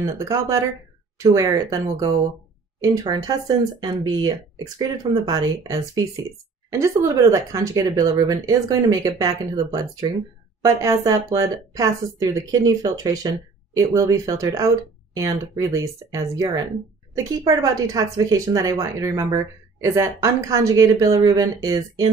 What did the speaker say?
The gallbladder to where it then will go into our intestines and be excreted from the body as feces. And just a little bit of that conjugated bilirubin is going to make it back into the bloodstream, but as that blood passes through the kidney filtration, it will be filtered out and released as urine. The key part about detoxification that I want you to remember is that unconjugated bilirubin is in